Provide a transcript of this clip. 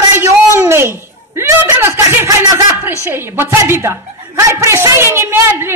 Районний. Люди, ну скажи, хай назад пришиє, бо це біда. Хай пришиє немедленно.